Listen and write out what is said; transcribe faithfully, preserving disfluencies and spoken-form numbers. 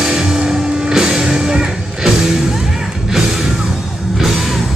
(no speech)